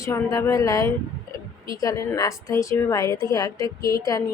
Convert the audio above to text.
সন্ধ্যাবেলায় বিকালের নাস্তা হিসেবে বাইরে থেকে একটা কেক আনি।